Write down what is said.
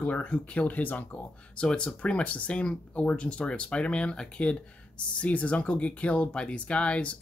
who killed his uncle. So it's pretty much the same origin story of Spider-Man. A kid sees his uncle get killed by these guys.